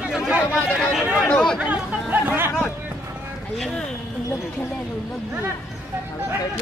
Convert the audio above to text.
अलग खेले।